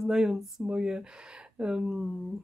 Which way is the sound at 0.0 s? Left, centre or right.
Centre.